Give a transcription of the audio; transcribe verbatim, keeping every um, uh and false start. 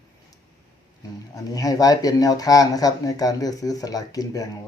อืมอันนี้ให้ไว้เป็นแนวทางนะครับ ในการเลือกซื้อสลากกินแบ่ง